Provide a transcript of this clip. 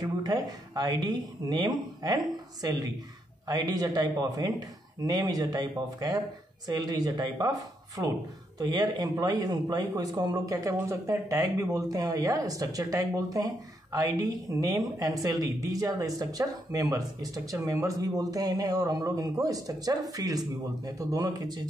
Attribute है ID, name and salary. ID is a type of int, name is a type of char, salary is a type of float. तो here employee को इसको हम लोग क्या क्या बोल सकते हैं, टैग भी बोलते हैं या स्ट्रक्चर टैग बोलते हैं। ID, name and salary, these are the structure members. Structure members भी बोलते हैं इन्हें और हम लोग इनको स्ट्रक्चर फील्ड्स भी बोलते हैं। तो दोनों की।